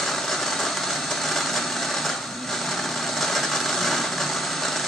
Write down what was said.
(no speech)